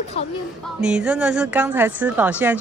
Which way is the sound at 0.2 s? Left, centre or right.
Centre.